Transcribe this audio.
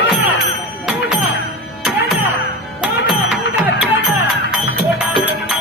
மூடா, கேடா, போடா, மூடா, கேடா. போடா.